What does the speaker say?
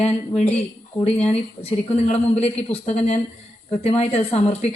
വേണ്ടി കൂടി ഞാൻ ശരിക്കും നിങ്ങളുടെ മുമ്പിലേക്ക് ഈ പുസ്തകം ഞാൻ കൃത്യമായിട്ട് അത് സമർപ്പിക്കും.